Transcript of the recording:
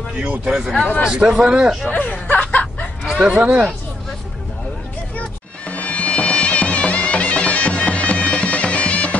И отрезани. Стефане! Стефане!